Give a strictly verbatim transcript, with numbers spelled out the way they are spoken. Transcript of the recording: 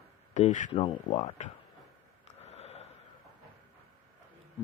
তেইশ নং ওয়ার্ড।